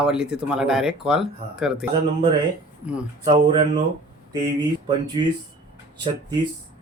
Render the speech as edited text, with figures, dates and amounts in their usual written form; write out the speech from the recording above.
आवडली ती तुम्हाला डायरेक्ट कॉल करते. माझा नंबर आहे 94232536.